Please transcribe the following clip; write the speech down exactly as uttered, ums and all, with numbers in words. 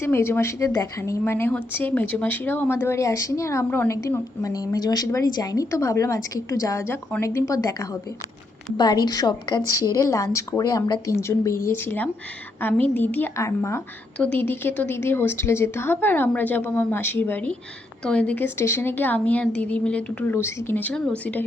মেজো মাসিদের দেখা নেই, মানে হচ্ছে মেজো মাসিরাও আমাদের বাড়ি আসেনি আর আমরা অনেকদিন মানে মেজো মাসির বাড়ি যাইনি। তো ভাবলাম আজকে একটু যাওয়া যাক, অনেকদিন পর দেখা হবে। বাড়ির সব কাজ সেরে লাঞ্চ করে আমরা তিনজন বেরিয়েছিলাম, আমি, দিদি আর মা। তো দিদিকে তো দিদির হোস্টেলে যেতে হবে আর আমরা যাবো আমার মাসির বাড়ি। তো এদিকে স্টেশনে গিয়ে আমি আর দিদি মিলে দুটো লস্যি কিনেছিলাম, লস্যিটা।